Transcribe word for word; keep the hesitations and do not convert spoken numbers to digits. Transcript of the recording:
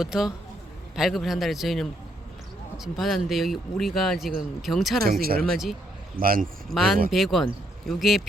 부터 발급을 한다 그래서 저희는 지금 받았는데 여기 우리가 지금 경찰에서 이게 경찰. 얼마지? 만 만 백 원. 요게.